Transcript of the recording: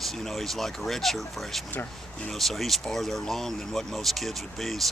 You know, he's like a redshirt freshman. Sure. You know, so he's farther along than what most kids would be.